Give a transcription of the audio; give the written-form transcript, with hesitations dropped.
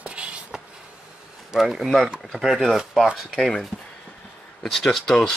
Right, I'm not compared to the box it came in. It's just those